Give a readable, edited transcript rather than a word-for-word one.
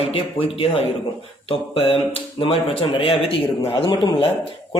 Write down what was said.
போய்கிட்டே தான் இருக்கும். தொப்பை இந்த மாதிரி பிரச்சனை நிறையா பேத்துக்கு இருக்குங்க. அது மட்டும் இல்லை.